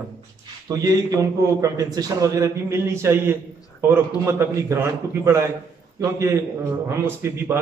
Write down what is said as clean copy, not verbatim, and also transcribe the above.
तो ये कि उनको कंपेंसेशन वगैरह भी मिलनी चाहिए और हुकूमत अपनी ग्रांट को भी बढ़ाए, क्योंकि हम उस पर भी बात।